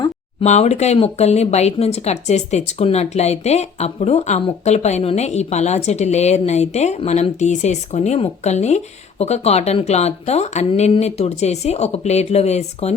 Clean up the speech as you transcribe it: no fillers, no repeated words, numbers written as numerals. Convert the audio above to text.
మామిడికాయ ముక్కల్ని బయట నుంచి కట్ చేసి తెచ్చుకున్నట్లయితే అప్పుడు ఆ ముక్కల పైన ఈ పలాచటి లేయర్ని అయితే మనం తీసేసుకొని ముక్కల్ని ఒక కాటన్ క్లాత్తో అన్నింటినీ తుడిచేసి ఒక ప్లేట్లో వేసుకొని.